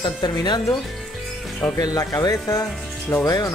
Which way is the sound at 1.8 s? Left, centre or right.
Left.